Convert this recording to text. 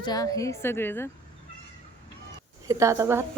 हे सगळेजण. इथं आता भात.